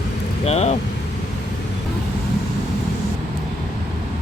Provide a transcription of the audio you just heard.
No.